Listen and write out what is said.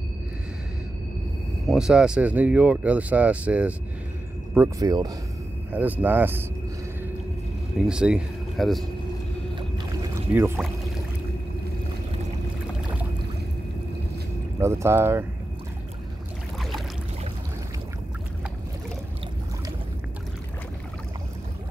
One side says New York, the other side says Brookfield. That is nice. You can see that is beautiful. Another tire.